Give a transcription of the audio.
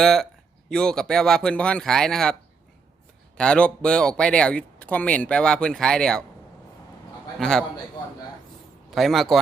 อยู่ก็แปลว่าเพิ่นบ่ทันขายนะครับ ถ้าลบเบอร์ออกไปแล้วอยู่คอมเมนต์แปลว่าเพิ่นขายแล้ว นะครับ ไผมาก่อน